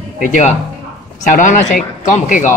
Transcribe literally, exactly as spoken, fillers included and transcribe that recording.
Được chưa? Sau đó nó sẽ có một cái gò.